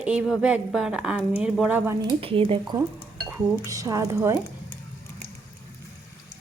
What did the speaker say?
এইভাবে একবার আমের বড়া বানিয়ে খেয়ে দেখো, খুব স্বাদ হয়।